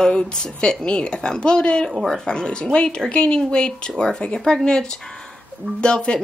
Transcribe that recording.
Clothes fit me if I'm bloated or if I'm losing weight or gaining weight or if I get pregnant. They'll fit.